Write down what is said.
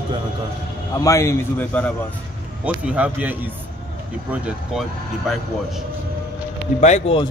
Chukwuemeka. And my name is Obed Barnabas. What we have here is a project called the Bike Wash. The bike wash.